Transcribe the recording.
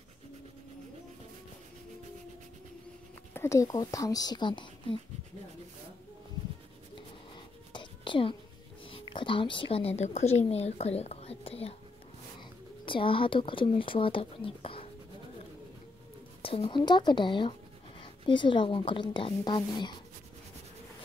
그리고 다음 시간에는 대충 그 다음 시간에도 그림을 그릴 것 같아요. 제가 하도 그림을 좋아하다 보니까 저는 혼자 그려요. 미술학원 그런 데 안 다녀요.